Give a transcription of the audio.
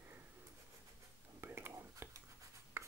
Brilliant.